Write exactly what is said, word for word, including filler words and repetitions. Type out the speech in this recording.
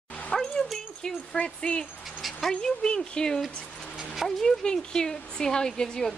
Are you being cute, Fritzy? Are you being cute? Are you being cute? See how he gives you a